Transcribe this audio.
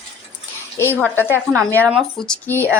এই ঘরটাতে এখন আমি আর আমার ফুচকি।